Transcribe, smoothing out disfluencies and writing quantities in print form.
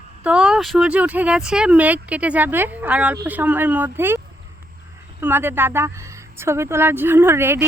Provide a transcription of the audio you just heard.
তো সূর্য উঠে গেছে, মেঘ কেটে যাবে আর অল্প সময়ের মধ্যেই। তোমাদের দাদা ছবি তোলার জন্য রেডি।